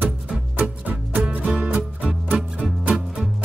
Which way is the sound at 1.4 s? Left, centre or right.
Centre.